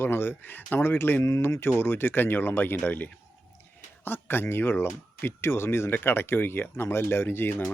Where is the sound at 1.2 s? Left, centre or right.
Left.